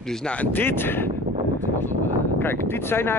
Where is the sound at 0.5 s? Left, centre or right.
Left.